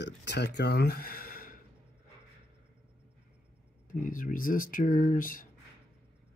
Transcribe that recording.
Tack on these resistors.